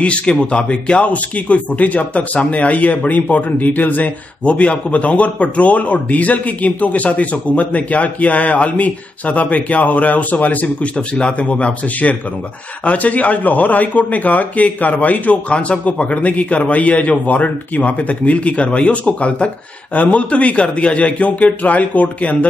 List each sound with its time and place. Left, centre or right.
0.0 s speech: left
1.1 s a man's voice: left
11.0 s a man's voice: left